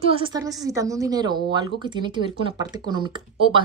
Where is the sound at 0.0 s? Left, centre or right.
Right.